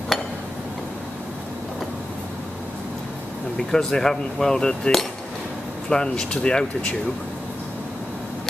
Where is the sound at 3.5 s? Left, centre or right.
Centre.